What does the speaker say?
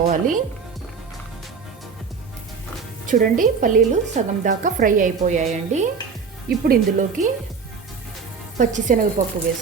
చూడండి, పల్లీలు సగం దాకా ఫ్రై అయిపోయాయండి. ఇప్పుడు ఇందులోకి పచ్చిశనగపప్పు.